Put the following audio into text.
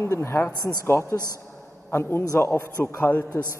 Herzens Gottes an unser oft so kaltes,